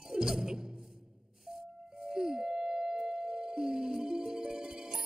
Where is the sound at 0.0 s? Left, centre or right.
Centre.